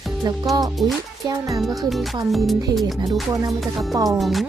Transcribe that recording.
แล้วก็อุ๊ยแก้วน้ำก็คือมีความวินเทจนะทุกคนนะมันจะกระป๋อง